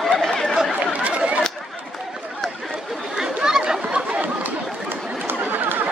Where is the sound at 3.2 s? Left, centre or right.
Centre.